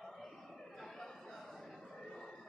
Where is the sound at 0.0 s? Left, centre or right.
Centre.